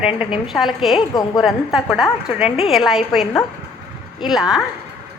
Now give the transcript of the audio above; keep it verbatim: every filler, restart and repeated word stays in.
రెండు నిమిషాలకే గోంగూర అంతా కూడా చూడండి ఎలా అయిపోయిందో. ఇలా.